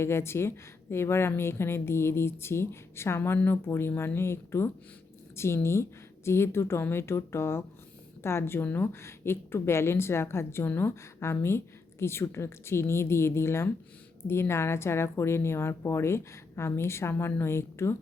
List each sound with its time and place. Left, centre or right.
0.0 s a woman's voice: left